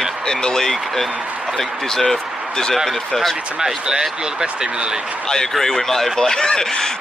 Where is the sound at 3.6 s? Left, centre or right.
Centre.